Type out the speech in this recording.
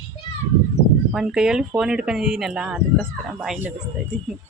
ಒಂದು ಕೈಯಲ್ಲಿ ಫೋನ್ ಹಿಡ್ಕೊಂಡಿದ್ದೀನಲ್ಲ, ಅದಕ್ಕೋಸ್ಕರ ಬಾಯಿ ನಗಿಸ್ತಾ ಇದ್ದೀನಿ.